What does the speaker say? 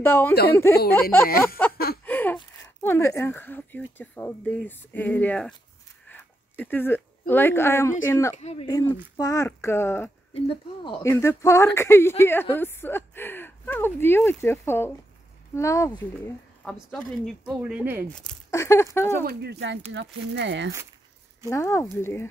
Down. Don't fall in there. And how beautiful this area. It is like I am in park. In the park. In the park, yes. How beautiful. Lovely. I'm stopping you falling in. I don't want you landing up in there. Lovely.